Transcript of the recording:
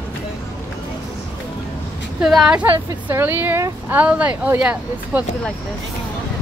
So I tried to fix earlier. I was like, oh yeah, it's supposed to be like this.